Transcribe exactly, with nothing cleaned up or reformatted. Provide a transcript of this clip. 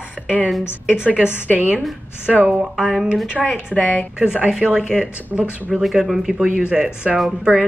And it's like a stain, so I'm gonna try it today because I feel like it looks really good when people use it. So brand